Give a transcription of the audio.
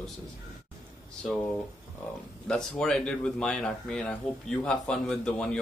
So that's what I did with my anatomy, and I hope you have fun with the one